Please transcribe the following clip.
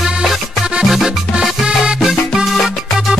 (no speech)